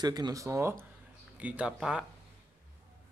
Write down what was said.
Aqui no som, ó, que tá pá.